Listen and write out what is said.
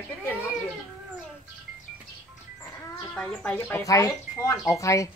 เต้นบ่เป็น อย่าไป อย่าไป อย่าไป เอาไข่ ฮ้อน เอาไข่